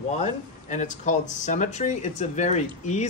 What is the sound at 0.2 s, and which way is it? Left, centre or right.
Speech, centre.